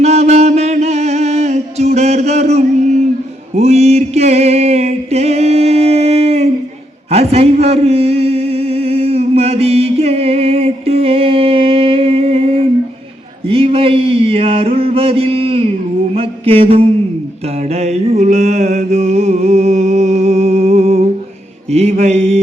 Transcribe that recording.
நவமென சுடர்தரும் உயிர் கேட்டேன், அசைவரு மதி கேட்டேன். இவை அருள்வதில் உமக்கெதும் தடையுளதோ? இவை.